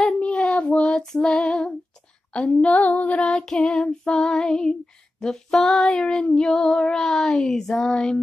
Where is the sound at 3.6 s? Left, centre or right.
Centre.